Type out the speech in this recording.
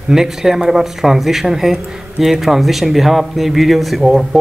Next है हमारे पास transition है। ये ट्रांजिशन भी हम अपनी वीडियोस और।